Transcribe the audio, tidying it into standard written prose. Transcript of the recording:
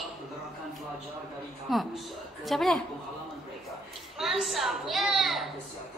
Siapa dia? Masaknya.